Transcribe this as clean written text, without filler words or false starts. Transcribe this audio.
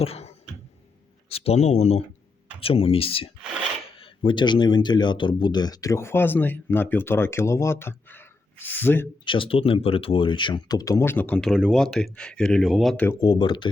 Сплановано в цьому місці. Витяжний вентилятор буде трьохфазний на 1,5 кВт з частотним перетворювачем. Тобто можна контролювати і регулювати оберти.